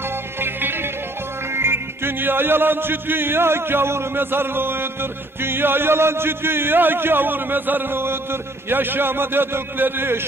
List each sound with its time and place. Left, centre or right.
0.1 s music: right